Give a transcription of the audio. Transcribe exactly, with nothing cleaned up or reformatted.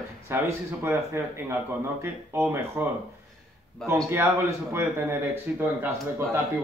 ¿Sabéis si se puede hacer en alcornoque o mejor? ¿Con Vale, sí. qué árboles se puede tener éxito en caso de cortar? Vale.